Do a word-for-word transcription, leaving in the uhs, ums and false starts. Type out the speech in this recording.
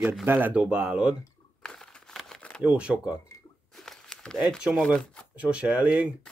Beledobálod. Jó sokat. Hát egy csomag az sose elég.